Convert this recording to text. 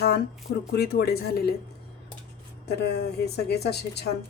छान कुरकुरीत वडे झालेले आहेत. तर हे सगळेच असे छान.